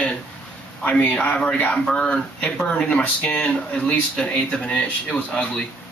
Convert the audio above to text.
I mean, I've already gotten burned. It burned into my skin at least an eighth of an inch. It was ugly.